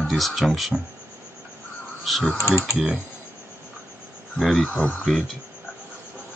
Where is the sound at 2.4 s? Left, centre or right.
Left.